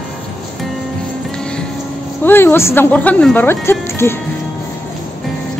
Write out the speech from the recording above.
Ой, осыдан қорқамын мен бар ғой, тіп-тіке.